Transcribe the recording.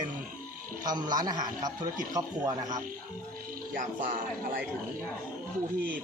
ทำร้านอาหารครับธุรกิจครอบครัวนะครับ อยากฝากอะไรถึงผู้ที่